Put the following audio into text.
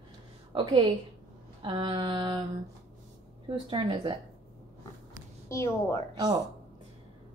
Okay. Whose turn is it? Yours. Oh.